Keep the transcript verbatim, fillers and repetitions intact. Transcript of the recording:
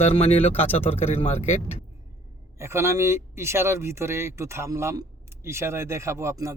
মানে হলো কাঁচা তরকারির মার্কেট। এখন আমি ইশারার ভিতরে একটু থামলাম, ইশারায় দেখাবো আপনাদের।